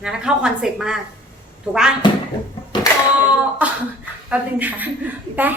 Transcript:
นะเข้าคอนเซ็ปต์มาก ถูกปะ พอ แป๊บนึงนะแป๊บ